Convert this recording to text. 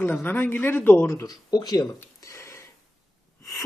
Yargılarından hangileri doğrudur? Okuyalım.